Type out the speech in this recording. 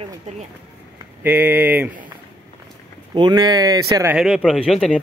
Un cerrajero de profesión, tenía.